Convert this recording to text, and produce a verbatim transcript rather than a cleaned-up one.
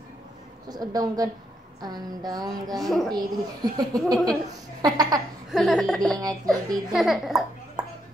Sus, agdonggan. Ang donggan, tidi. Tidi ding at tidi ding.